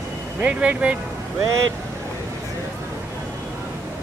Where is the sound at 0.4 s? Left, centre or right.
Right.